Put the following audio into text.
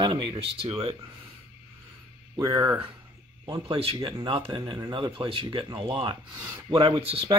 Centimeters to it, where one place you're getting nothing and another place you're getting a lot. What I would suspect